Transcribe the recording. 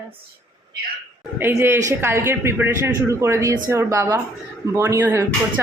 এই যে এসে কালকের প্রিপারেশন শুরু করে দিয়েছে ওর বাবা, বনিও হেল্প করছে।